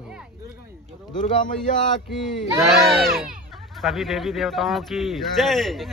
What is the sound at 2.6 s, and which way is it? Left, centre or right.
A man's voice, centre.